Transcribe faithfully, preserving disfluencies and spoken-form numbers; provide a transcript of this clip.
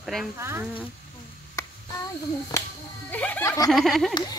Premio. Ajá. Ay,